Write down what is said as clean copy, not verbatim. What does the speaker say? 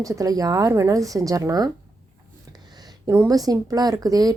நிமிஷத்தில் யார் வேணாலும் செஞ்சிடலாம். ரொம்ப சிம்பிளாக இருக்குதே,